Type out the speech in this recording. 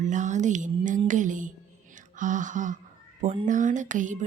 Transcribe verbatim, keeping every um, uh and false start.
பொல்லாத எண்ணங்களே. ஆஹா, பொன்னான கைப்பட.